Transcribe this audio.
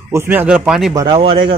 उसमें अगर पानी भरा हुआ रहेगा।